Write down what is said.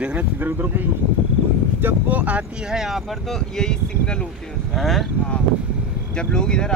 देखना इधर उधर। नहीं, जब वो आती है यहाँ पर तो यही सिग्नल होते हैं। हैं? हाँ, जब लोग इधर।